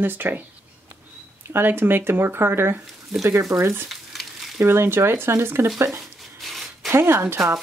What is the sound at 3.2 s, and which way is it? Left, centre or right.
Speech, right.